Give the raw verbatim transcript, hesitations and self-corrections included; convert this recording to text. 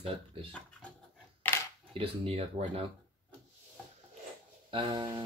That because he doesn't need that right now. Uh,